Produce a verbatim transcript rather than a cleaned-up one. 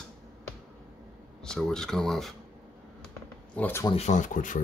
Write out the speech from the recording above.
So we're just gonna have, we'll have twenty-five quid for it.